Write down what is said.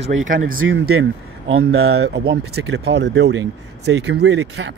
Where you kind of zoomed in on one particular part of the building, so you can really capture.